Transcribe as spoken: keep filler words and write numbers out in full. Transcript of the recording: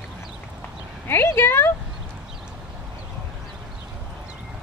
There you go.